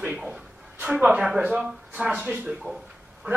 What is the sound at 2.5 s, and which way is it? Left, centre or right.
Speech, centre.